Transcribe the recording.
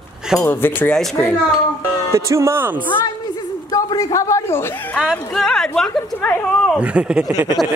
Hello, Victory Ice Cream. Hello. The two moms. Hi, Mrs. Dobrik, how are you? I'm good. Welcome to my home.